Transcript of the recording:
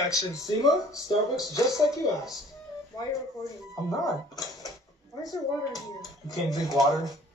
Action. Seema, Starbucks, just like you asked. Why are you recording? I'm not. Why is there water in here? You can't drink water.